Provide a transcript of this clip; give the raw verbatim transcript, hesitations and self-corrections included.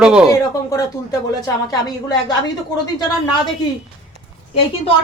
এরকম করে তুলতে বলেছে আমাকে। আমি এগুলো একদম, আমি কিন্তু কোনোদিন যেন আর না দেখি। এই কিন্তু।